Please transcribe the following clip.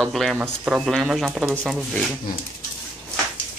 Problemas na produção do vídeo.